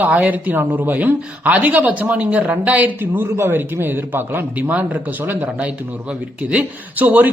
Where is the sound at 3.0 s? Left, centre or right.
Right.